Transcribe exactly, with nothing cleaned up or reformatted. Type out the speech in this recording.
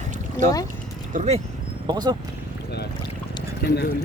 Ano eh? Turni. Bangus oh.